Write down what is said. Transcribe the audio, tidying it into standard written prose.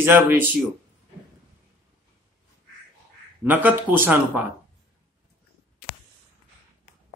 Reserve ratio, नकद कोषानुपात।